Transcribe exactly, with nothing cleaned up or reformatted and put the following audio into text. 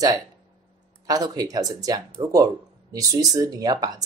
在它都可以调成这样。如果你随时你要把这